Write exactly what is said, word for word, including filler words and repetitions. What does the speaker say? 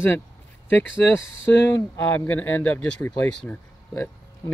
Doesn't fix this soon, I'm gonna end up just replacing her. But let me